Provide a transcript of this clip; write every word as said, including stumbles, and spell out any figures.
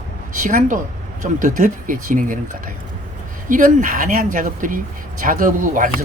시간도 좀 더 더디게 진행되는 것 같아요. 이런 난해한 작업들이 작업의 완성.